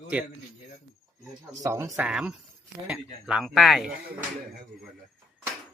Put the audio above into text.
723หลังป้าย